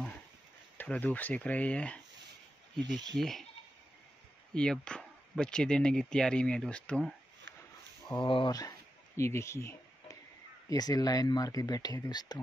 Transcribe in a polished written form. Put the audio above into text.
थोड़ा धूप सेक रहे हैं। ये देखिए, ये अब बच्चे देने की तैयारी में है दोस्तों। और ये देखिए कैसे लाइन मार के बैठे हैं दोस्तों।